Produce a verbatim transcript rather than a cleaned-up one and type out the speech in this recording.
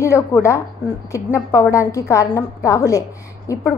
కూడా కిడ్నాప్ అవ్వడానికి కారణం రాహులే. ఇప్పుడు.